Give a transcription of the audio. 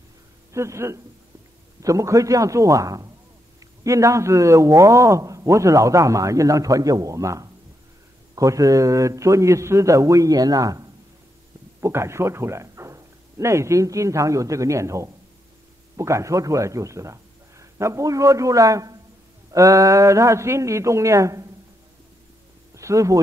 这是怎么可以这样做啊？应当是我是老大嘛，应当团结我嘛。可是尊于师的威严啊，不敢说出来，内心经常有这个念头，不敢说出来就是了。那不说出来，他心里动念，师父。